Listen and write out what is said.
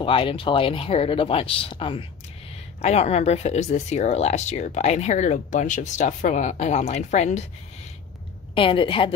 Lied until I inherited a bunch. I don't remember if it was this year or last year, but I inherited a bunch of stuff from an online friend, and it had